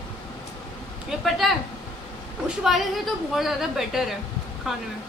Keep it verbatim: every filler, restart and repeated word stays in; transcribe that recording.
ये पता है उस वाले से तो बहुत ज़्यादा बेटर है खाने में।